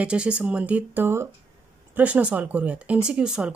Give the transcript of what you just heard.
याच्याशी संबंधित प्रश्न सॉल्व करूयात, MCQ solve.